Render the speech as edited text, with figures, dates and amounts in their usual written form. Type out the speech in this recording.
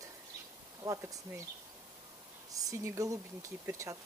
Латексные сине-голубенькие перчатки.